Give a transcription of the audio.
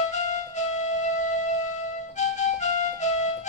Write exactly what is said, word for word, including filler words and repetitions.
(no speech)